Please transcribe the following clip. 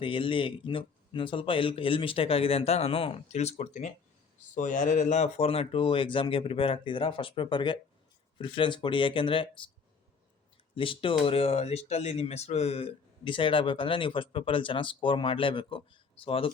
ಎಲ್ಲಿ ಇನ್ನೂ ಸ್ವಲ್ಪ ಎಲ್ಲಿ ಎಲ್ಲಿ ಮಿಸ್ಟೇಕ್ ಆಗಿದೆ ಅಂತ ನಾನು ತಿಳಿಸ್ಕೊಡ್ತೀನಿ. ಸೊ ಯಾರ್ಯಾರೆಲ್ಲ 402 ಎಕ್ಸಾಮ್ಗೆ ಪ್ರಿಪೇರ್ ಆಗ್ತಿದ್ದೀರಾ, ಫಸ್ಟ್ ಪೇಪರ್ಗೆ ಪ್ರಿಫರೆನ್ಸ್ ಕೊಡಿ. ಯಾಕೆಂದರೆ ಲಿಸ್ಟಲ್ಲಿ ನಿಮ್ಮ ಹೆಸರು ಡಿಸೈಡ್ ಆಗಬೇಕಂದ್ರೆ ನೀವು ಫಸ್ಟ್ ಪೇಪರಲ್ಲಿ ಚೆನ್ನಾಗಿ ಸ್ಕೋರ್ ಮಾಡಲೇಬೇಕು. ಸೊ ಅದು.